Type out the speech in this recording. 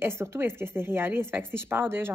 Et surtout, est-ce que c'est réaliste? Fait que si je pars de genre